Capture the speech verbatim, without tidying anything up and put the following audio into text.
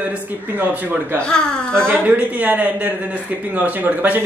ഒരു skipping option കൊടുക്കാം. Okay, ഡ്യൂട്ടിക്ക് ഞാൻ എന്റെ ഒരു സ്കിപ്പിംഗ് ഓപ്ഷൻ കൊടുക്കാം. പക്ഷെ.